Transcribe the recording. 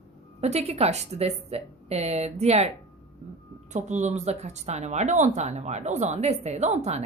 Öteki kaçtı deste? Diğer topluluğumuzda kaç tane vardı? 10 tane vardı. O zaman desteye de 10 tane.